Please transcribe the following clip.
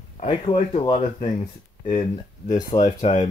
I collect a lot of things in this lifetime.